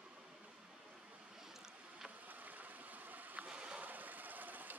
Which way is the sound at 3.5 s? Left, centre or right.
Right.